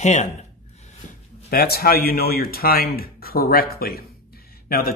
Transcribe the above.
10. That's how you know you're timed correctly. Now the